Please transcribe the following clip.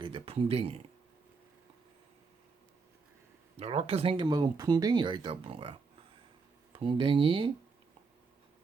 있다. 풍뎅이. 이렇게 생긴 먹은 풍뎅이가 있다 보는 거야. 풍뎅이.